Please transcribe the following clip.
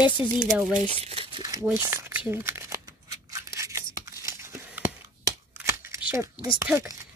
This is either waste too. Sure, this took.